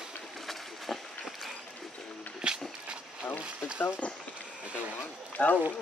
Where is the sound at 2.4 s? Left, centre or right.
Right.